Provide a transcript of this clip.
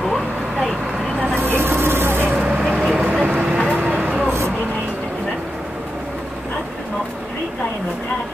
お降りの際、そのまま警察まで席をお立ちにならないようお願いいたします。パスモ、スイカへのチャージ。